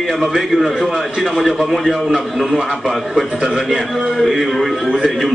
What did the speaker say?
Ya mabegi unatoa China moja kwa moja au unanunua hapa kwetu Tanzania ili uuze jumla?